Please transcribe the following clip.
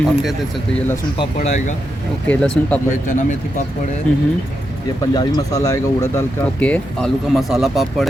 आप क्या देख सकते हैं, ये लहसुन पापड़ आएगा। ओके, लसूण पापड. ये चना मेथी पापड़ है। ये पंजाबी मसाला आएगा उड़द दाल का। आलू का मसाला पापड़।